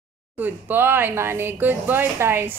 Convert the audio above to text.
Good boy, Manny. Good boy, Tyson.